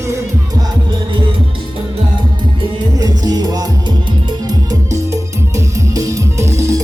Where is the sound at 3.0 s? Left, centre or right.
Right.